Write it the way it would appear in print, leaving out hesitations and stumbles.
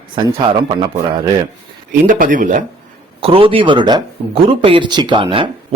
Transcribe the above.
சஞ்சாரம் பண்ண போறாரு. இந்த பதிவுல குரோதி வருட குரு பயிற்சிக்கான